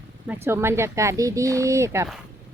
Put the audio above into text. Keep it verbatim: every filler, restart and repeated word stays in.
มาชมบรรยากาศดีๆกับ